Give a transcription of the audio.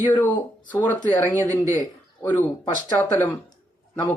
ഈ ഒരു സൂറത്ത് ഇറങ്ങിയതിന്റെ ഒരു പശ്ചാത്തലം നമുക്ക്.